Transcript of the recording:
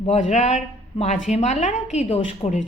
বজরার মাঝি মাল্লারা কি দোষ করেছে?